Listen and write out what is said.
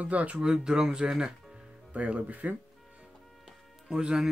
Daha çok böyle dram üzerine dayalı bir film. O yüzden.